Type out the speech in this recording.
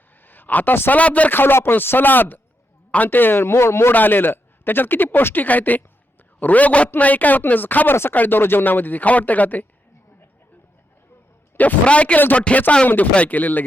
आता सलाद जर खालो आपण, सलाद आणि ते मोड मोड आलेलं, त्याच्यात किती पौष्टिक आहे ते. रोग होत नाही, काय होत नाही. खा बरं सकाळी दररोज जेवणामध्ये ते खा वाटतंय का ते? ते फ्राय केलेलं थोडं ठेचा मध्ये फ्राय केलेलं.